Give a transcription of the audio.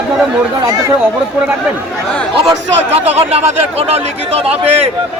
মোরগাঁও রাজ্য সড়ক অবরোধ করে রাখবেন? অবশ্যই, যতক্ষণ না আমাদের কোনো লিখিতভাবে।